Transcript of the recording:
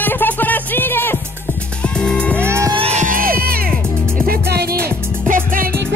誇らしいです。国会に。